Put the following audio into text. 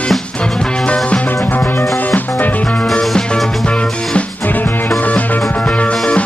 (no speech)